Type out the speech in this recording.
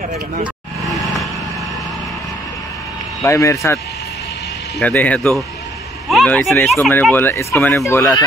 भाई मेरे साथ गधे हैं दो, इसको मैंने बोला था।